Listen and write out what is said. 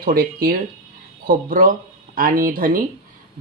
थोडे तीळ, खोबरं आणि धनी.